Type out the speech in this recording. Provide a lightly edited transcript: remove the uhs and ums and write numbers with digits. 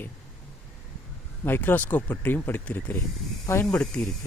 Microscope பற்றியும் படித்திருக்கிறேன், பயன்படுத்தியிருக்கிறேன்.